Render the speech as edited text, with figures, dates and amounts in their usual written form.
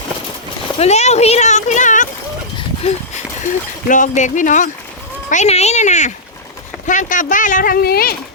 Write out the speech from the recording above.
เร็วพี่หลอกพี่หลอก หลอกเด็กพี่น้อง ไปไหนน่ะนะ ทางกลับบ้านเราทางนี้